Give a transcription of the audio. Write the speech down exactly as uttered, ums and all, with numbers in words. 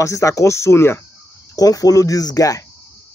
Sister called Sonia come follow this guy.